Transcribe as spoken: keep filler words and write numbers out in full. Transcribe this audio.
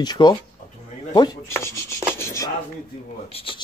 Pojď. Blázni, ty vole.